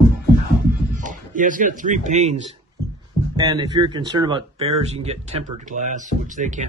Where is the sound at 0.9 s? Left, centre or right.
Right.